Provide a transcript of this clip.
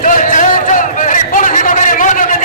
চলছে, চলবে। পুলিশ বিভাগের মর্যাদা।